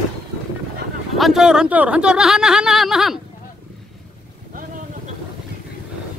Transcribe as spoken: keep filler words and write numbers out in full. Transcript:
Hancur, hancur, hancur, nahan, nahan, nahan, nahan.